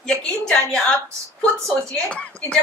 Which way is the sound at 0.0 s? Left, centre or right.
Centre.